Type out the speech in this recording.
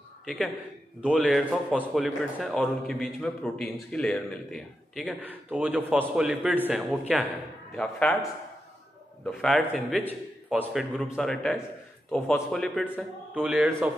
ठीक है, दो layers of phospholipids हैं और उनके बीच में प्रोटीन्स की लेयर मिलती है। ठीक है, तो वो जो फॉस्फोलिपिड्स हैं वो क्या हैं? They are fats, the fats in which phosphate groups are attached. तो फॉस्फोलिपिड्स हैं, two layers of.